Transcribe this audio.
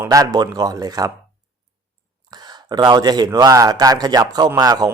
ด้านบนก่อนเลยครับ เราจะเห็นว่าการขยับเข้ามาของ